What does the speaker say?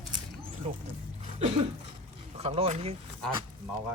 Khang lo ni. Mau ga.